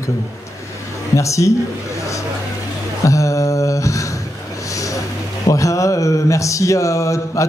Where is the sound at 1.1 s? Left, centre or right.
Left.